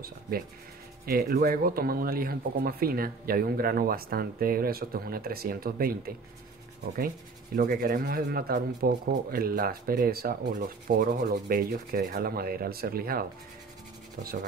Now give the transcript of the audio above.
Bien, luego toman una lija un poco más fina, ya de un grano bastante grueso, esto es una 320, ¿ok? Y lo que queremos es matar un poco la aspereza o los poros o los vellos que deja la madera al ser lijado. Entonces